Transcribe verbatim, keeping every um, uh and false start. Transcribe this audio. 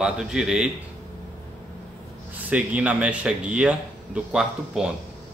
Lado direito, seguindo a mecha guia do quarto ponto.